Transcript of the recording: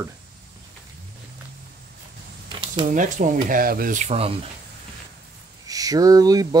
So the next one we have is from Shirley.